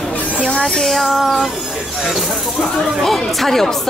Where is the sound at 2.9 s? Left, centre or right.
Centre.